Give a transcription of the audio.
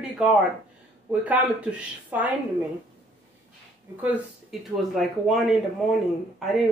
Guard will come to find me because it was like 1 in the morning. I didn't.